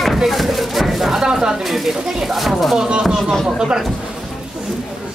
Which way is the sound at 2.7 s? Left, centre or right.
Centre.